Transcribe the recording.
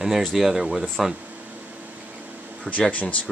And there's the other where the front projection screen.